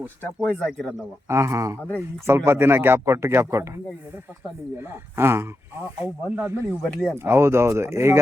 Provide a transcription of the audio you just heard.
Step wise ಹಾಕಿರೋದು ನಾವು. ಹಾಂ ಹಾಂ ಅಂದ್ರೆ ಈ ಸ್ವಲ್ಪ ದಿನ ಗ್ಯಾಪ್ ಕೊಟ್ಟು ಗ್ಯಾಪ್ ಕೊಟ್ಟು. ಹೆಂಗಾಗಿದೆ ಅಂದ್ರೆ ಫಸ್ಟ್ ಅಲ್ಲಿ ಇದೆಯಲ್ಲ, ಅವು ಬಂದಾದ್ಮೇಲೆ ಇವು ಬರ್ಲಿ ಅಂತ. ಹೌದು ಹೌದು ಈಗ.